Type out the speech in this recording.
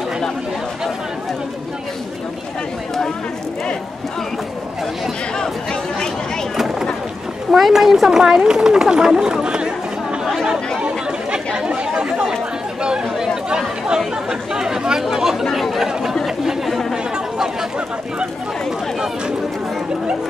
ម៉ែខ្ញុំសុំបាយហ្នឹងខ្ញុំសុំបាយហ្នឹង។